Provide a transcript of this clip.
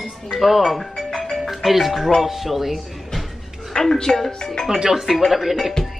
Oh, it is gross, Jolie. I'm Josie. Oh, Josie, whatever your name is.